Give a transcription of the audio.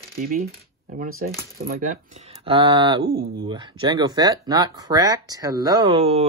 BB, I want to say, something like that. Ooh, Jango Fett, not cracked. Hello.